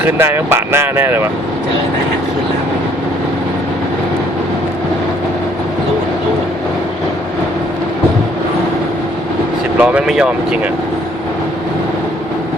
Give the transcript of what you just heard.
ขึ้นได้แม่งปาดหน้าแน่เลยวะ เจอแน่ขึ้นแล้ว ลูดลูด 10 ล้อแม่งไม่ยอมจริงอ่ะ